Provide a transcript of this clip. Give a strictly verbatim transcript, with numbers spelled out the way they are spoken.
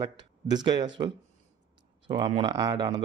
Select this guy as well. So I'm gonna add another.